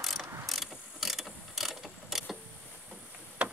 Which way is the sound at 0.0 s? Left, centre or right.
Centre.